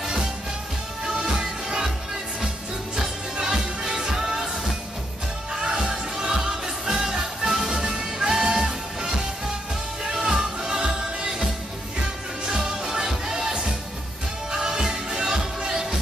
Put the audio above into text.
You made the profits to justify your reasons. I heard you promise, but I don't believe it. You own the money, you control the witness. I'm leaving only.